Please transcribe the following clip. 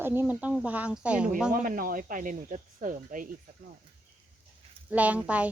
อันนี้มันต้องบางแสง เนี่ยหนูยัง บ้าง ว่ามันน้อยไปเลยหนูจะเสริมไปอีกสักหน่อย แรงไป